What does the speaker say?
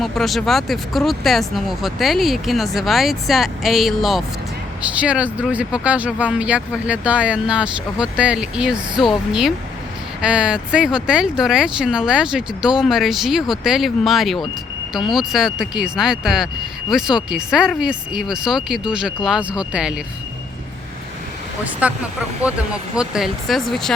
Проживати в крутезному готелі, який називається Aloft. Ще раз, друзі, покажу вам, як виглядає наш готель іззовні. Цей готель, до речі, належить до мережі готелів Marriott. Тому це такий, знаєте, високий сервіс і високий дуже клас готелів. Ось так ми проходимо в готель. Це, звичайно,